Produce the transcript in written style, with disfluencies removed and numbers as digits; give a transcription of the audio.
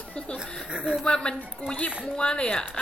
กูแบบมันกูหยิบมั่วเลยอะ